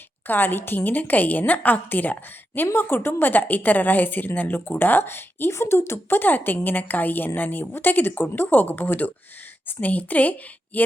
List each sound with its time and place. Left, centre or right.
0.3 s a woman's voice: left